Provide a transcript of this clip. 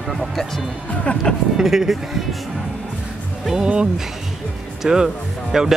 Tokek sini. Oh, gitu. Ya udah.